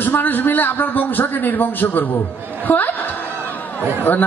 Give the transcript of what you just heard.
মানুষ মিলে আপনার বংশকে নির্বংশ করব। হোয়াট? না।